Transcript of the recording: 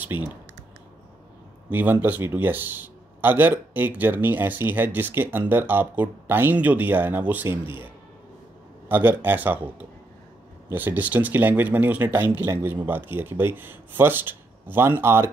Speed V1 plus V2, yes. अगर एक journey ऐसी है जिसके अंदर आपको टाइम जो दिया है ना वो सेम दिया है, अगर ऐसा हो तो, जैसे डिस्टेंस की लैंग्वेज में नहीं, उसने टाइम की लैंग्वेज में बात की है कि भाई फर्स्ट 1 our.